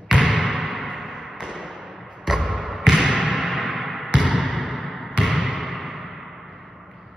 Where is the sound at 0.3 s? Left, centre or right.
Right.